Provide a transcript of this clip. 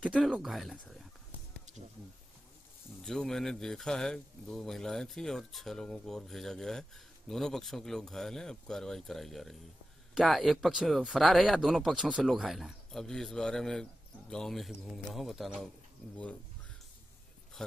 कितने लोग घायल हैं सर यहाँ पर? जो मैंने देखा है, 2 महिलाएं थी और 6 लोगों को और भेजा गया है। दोनों पक्षों के लोग घायल हैं, अब कार्रवाई कराई जा रही है। क्या एक पक्ष फरार है या दोनों पक्षों से लोग घायल हैं? अभी इस बारे में गांव में ही घूम रहा हूं, बताना वो।